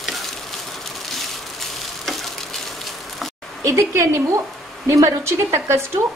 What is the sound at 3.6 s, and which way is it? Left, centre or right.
A woman's voice, right.